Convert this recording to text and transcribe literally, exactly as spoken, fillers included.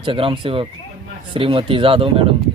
ग्रामसेवक श्रीमती जाधव मॅडम.